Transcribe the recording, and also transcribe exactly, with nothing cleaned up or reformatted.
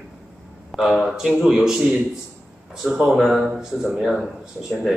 呃，进入游戏之后呢是怎么样？首先得。